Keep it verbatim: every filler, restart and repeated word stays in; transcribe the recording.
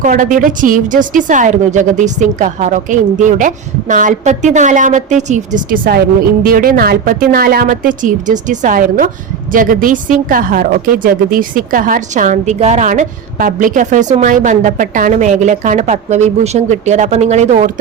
കോടതിയുടെ chief justice ആയിരുന്നു Jagdish Singh Khehar. Okay, ഇന്ത്യയുടെ നാൽപ്പത്തിനാലാമത്തെ ചീഫ് ജസ്റ്റിസ് ആയിരുന്നു. ഇന്ത്യയുടെ നാൽപ്പത്തിനാലാമത്തെ ചീഫ് ജസ്റ്റിസ് ആയിരുന്നു ജഗദീഷ് സിംഗ് കഹാർ. ഓക്കെ, ജഗദീഷ് സിംഗ് കഹാർ ചാന്ദിഗാർ ആണ്. പബ്ലിക് അഫയേഴ്സുമായി ബന്ധപ്പെട്ടാണ് മേഖലക്കാണ് പത്മവിഭൂഷൺ കിട്ടിയത്. അപ്പൊ നിങ്ങൾ ഇത് ഓർത്ത്.